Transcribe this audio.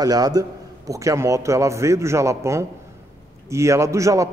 Porque a moto ela veio do Jalapão e ela do Jalapão.